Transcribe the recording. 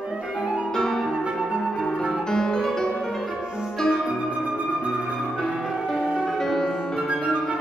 (no speech)